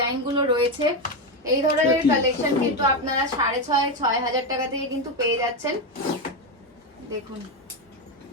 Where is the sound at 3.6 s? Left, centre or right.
Centre.